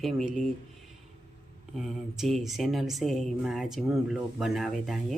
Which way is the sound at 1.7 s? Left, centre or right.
Centre.